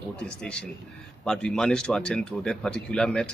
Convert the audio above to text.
Voting station. But we managed to attend to that particular matter.